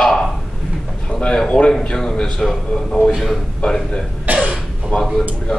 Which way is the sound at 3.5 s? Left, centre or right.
Centre.